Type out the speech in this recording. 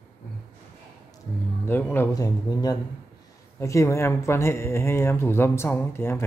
Ừ, đấy cũng là có thể một nguyên nhân. Đấy, khi mà em quan hệ hay em thủ dâm xong ấy, thì em phải.